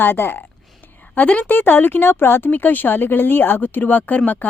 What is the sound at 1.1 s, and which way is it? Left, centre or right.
Speech, left.